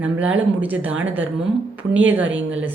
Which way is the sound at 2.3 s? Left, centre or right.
Right.